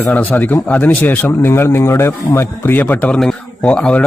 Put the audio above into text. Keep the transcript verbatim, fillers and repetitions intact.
കാണാൻ സാധിക്കും. അതിനുശേഷം നിങ്ങൾ നിങ്ങളുടെ പ്രിയപ്പെട്ടവർ അവരുടെ.